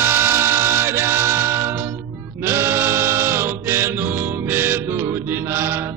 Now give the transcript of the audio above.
Não tendo medo de nada.